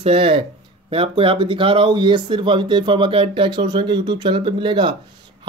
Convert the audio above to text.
है। मैं आपको यहाँ पे दिखा रहा हूँ, ये सिर्फ Amitesh pharma and take solution के यूट्यूब चैनल पे मिलेगा।